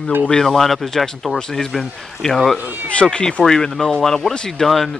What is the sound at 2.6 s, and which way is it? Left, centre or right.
Speech, right.